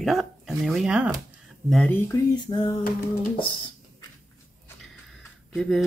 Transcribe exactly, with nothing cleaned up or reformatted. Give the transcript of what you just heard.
Up, and there we have Merry Christmas. Give it.